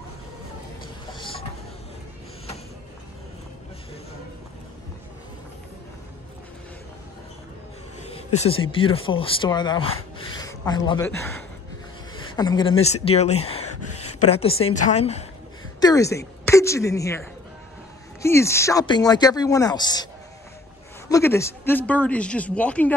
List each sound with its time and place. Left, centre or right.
1.1 s a sound: centre
8.0 s speech: left
10.1 s rub: centre
12.4 s a woman's voice: centre
13.7 s a sound: left
14.3 s a woman's voice: centre
15.8 s a woman's voice: centre
21.1 s speech: centre